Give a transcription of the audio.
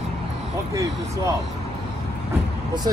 Ok, pessoal. Vocês